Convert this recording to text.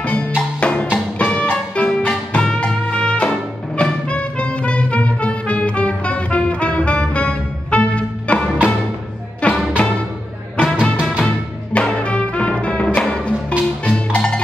(no speech)